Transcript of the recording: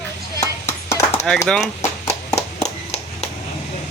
একদম।